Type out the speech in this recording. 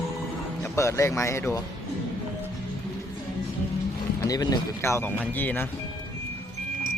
เดี๋ยวเปิดเลขไมล์ให้ดู อันนี้เป็น 1.9 2020 นะ